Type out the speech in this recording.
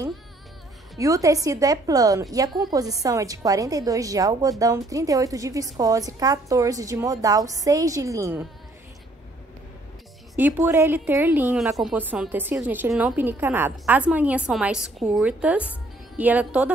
E o tecido é plano e a composição é de 42 de algodão, 38 de viscose, 14 de modal, 6 de linho. E por ele ter linho na composição do tecido, gente, ele não pinica nada. As manguinhas são mais curtas e ela é toda